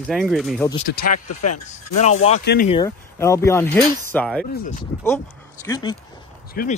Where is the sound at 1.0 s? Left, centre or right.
Left.